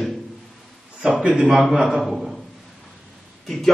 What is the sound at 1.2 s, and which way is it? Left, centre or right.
Speech, right.